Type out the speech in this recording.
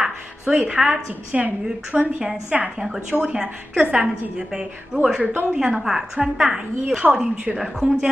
所以它仅限于春天、夏天和秋天这三个季节背。如果是冬天的话，穿大衣套进去的空间。